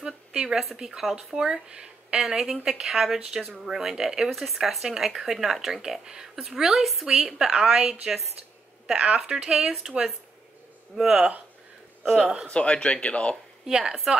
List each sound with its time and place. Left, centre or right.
0.0 s speech: centre
2.1 s speech: centre
7.2 s speech: centre
8.9 s speech: right; by 10.1 s centre
11.1 s speech: right
12.4 s speech: left
13.7 s speech: centre